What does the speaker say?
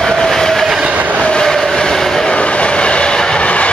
(no speech)